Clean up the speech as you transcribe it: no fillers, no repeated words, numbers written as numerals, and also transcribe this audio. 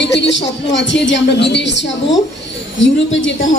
অনেকেরই স্বপ্ন আছে যে আমরা বিদেশ যাব, ইউরোপে যেতে হবে।